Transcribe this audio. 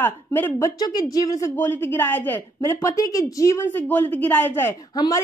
मेरे बच्चों के जीवन से गोलियत गिराया जाए, मेरे पति के जीवन से गोलियत गिराया जाए, हमारे।